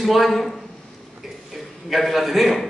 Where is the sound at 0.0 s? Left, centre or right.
Centre.